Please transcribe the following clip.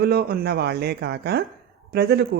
ఉన్న వాళ్లే కాక ప్రజలు.